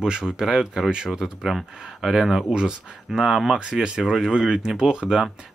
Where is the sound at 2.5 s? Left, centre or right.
Right.